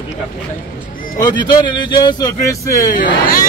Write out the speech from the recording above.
Otito dịrị Jesu Kristi.